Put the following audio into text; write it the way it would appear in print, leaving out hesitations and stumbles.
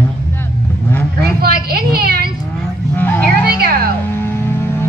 Green flag in hand. Here they go.